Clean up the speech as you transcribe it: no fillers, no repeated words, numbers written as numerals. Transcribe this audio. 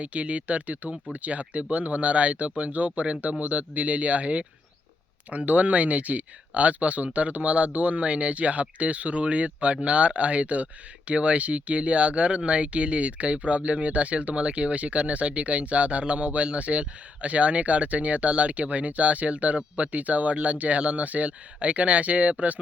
केली तर तिथून पुढचे हप्ते बंद होणार आहेत. पण जोपर्यंत मुदत दिलेली आहे 2 महिन्याची आजपासून, तर तुम्हाला 2 महिन्याचे हप्ते सुरळीत पडणार आहेत. KYC केली अगर नाही केली, काही प्रॉब्लेम येत असेल तुम्हाला KYC करण्यासाठी, काहींचा आधारला मोबाईल नसेल, असे अनेक अडचणी येतात. लाडक्या बहिणीचा असेल तर पतीचा वडिलांच्या ह्याला नसेल, ऐका नाही, असे प्रश्न.